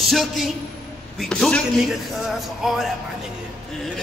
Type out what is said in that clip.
Shooky. We duking nigga, cuz, all that, my nigga.